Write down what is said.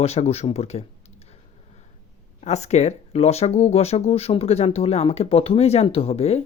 গসাগু সম্পর্কে। আজকের লসাগু গসাগু সম্পর্কে জানতে হলে আমাকে প্রথমেই জানতে হবে।